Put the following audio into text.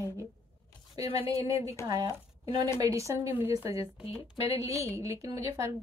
ये। फिर मैंने इन्हें दिखाया, इन्होंने मेडिसिन भी मुझे सजेस्ट की, मैंने ली, लेकिन मुझे फ़र्क।